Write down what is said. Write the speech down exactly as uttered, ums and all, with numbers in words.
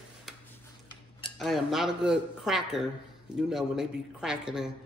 I am not a good cracker. You know, when they be cracking and